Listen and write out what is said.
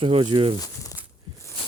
Przechodziłem.